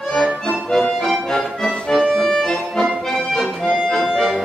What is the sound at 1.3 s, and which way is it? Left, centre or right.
Music, centre.